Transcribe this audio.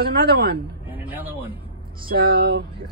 Another one. And another one. So here